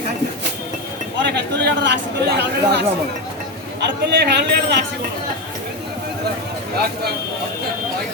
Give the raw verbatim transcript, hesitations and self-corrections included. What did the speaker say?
পরে খাই তুলে রাখছি, তুলে আর তুলে খান রাখছি।